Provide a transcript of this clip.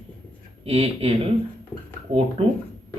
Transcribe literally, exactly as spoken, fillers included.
A L O two.